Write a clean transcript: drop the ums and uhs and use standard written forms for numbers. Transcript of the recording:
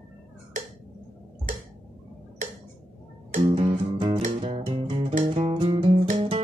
(no speech)